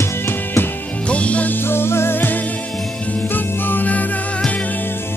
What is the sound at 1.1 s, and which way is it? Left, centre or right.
Music, left.